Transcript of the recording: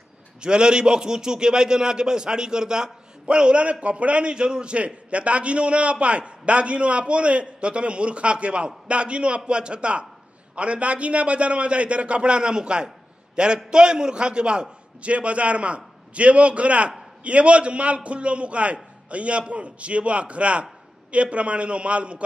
Jewellery box ઊંચું કહેવાય કે ના કહેવાય સાડી કરતા? પણ ઓલાને કપડાની જરૂર છે ત્યાં દાગીનો ના અપાય. દાગીનો આપો ને તો તમે મૂર્ખા કહેવાઓ, દાગીનો આપવા છતાં. અને દાગીના બજારમાં જાય ત્યારે કપડાં ના મુકાય, ત્યારે તોય મૂર્ખા કહેવાય. જે બજારમાં જેવો ગ્રાહક એવો જ માલ ખુલ્લો મુકાય, અહીંયા પણ જેવો આ ગ્રાહક એ પ્રમાણેનો માલ મુકાય.